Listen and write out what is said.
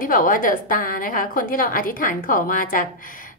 ที่บอกว่า The Star นะคะ คนที่เราอธิษฐานขอมาจาก